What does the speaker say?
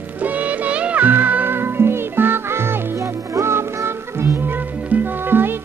ទីនេះអើយបងអើយយើងធ្លាប់នាំគ្នា។